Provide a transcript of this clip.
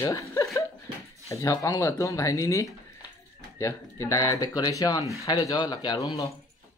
Yo. Ajok ong lo atum banghini ni. Yo, kita decoration khai lo jo, lake aroom lo.